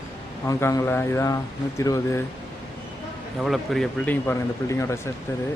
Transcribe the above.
ஹாங்காங்கில். இதான் 120. எவ்வளோ பெரிய பில்டிங் பாருங்கள். இந்த பில்டிங்கோட ஸ்ட்ரக்சரு.